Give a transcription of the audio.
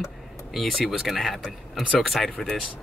And you see what's gonna happen. I'm so excited for this.